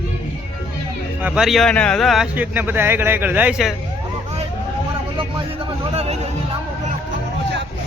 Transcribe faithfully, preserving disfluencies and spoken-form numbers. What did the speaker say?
આ ભર્યો અને આશિક ને બધા આગળ આગળ જાય છે. અમારા બ્લોકમાં તમે જોડા રહી. લાંબો બ્લોક થવાનો છે.